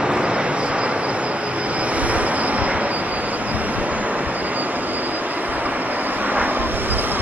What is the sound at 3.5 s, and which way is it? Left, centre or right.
Train, right.